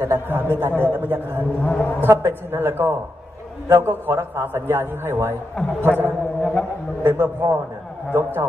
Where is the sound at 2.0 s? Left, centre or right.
Right.